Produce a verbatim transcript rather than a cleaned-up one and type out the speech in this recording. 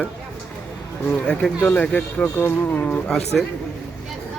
এক একজন এক এক রকম আসছে।